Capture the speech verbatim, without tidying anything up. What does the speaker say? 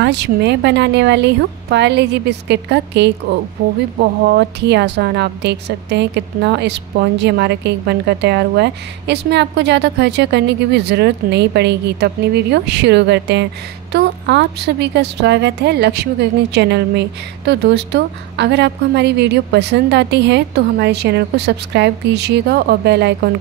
आज मैं बनाने वाली हूँ पार्ले जी बिस्किट का केक, वो भी बहुत ही आसान। आप देख सकते हैं कितना स्पॉन्जी हमारा केक बनकर तैयार हुआ है। इसमें आपको ज़्यादा खर्चा करने की भी ज़रूरत नहीं पड़ेगी। तो अपनी वीडियो शुरू करते हैं। तो आप सभी का स्वागत है लक्ष्मी कुकिंग चैनल में। तो दोस्तों, अगर आपको हमारी वीडियो पसंद आती है तो हमारे चैनल को सब्सक्राइब कीजिएगा और बेल आइकॉन।